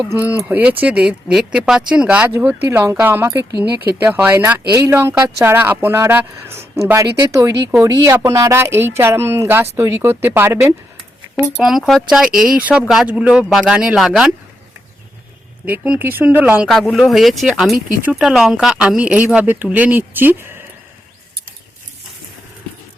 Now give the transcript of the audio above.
হয়েছে, দেখতে পাচ্ছেন গাছ ভর্তি লঙ্কা, আমাকে কিনে খেতে হয় না। এই লঙ্কার চারা আপনারা বাড়িতে তৈরি করি আপনারা এই চারা গাছ তৈরি করতে পারবেন। খুব কম খরচায় এই সব গাছগুলো বাগানে লাগান। দেখুন কি সুন্দর লঙ্কাগুলো হয়েছে। আমি কিছুটা লঙ্কা আমি এইভাবে তুলে নিচ্ছি।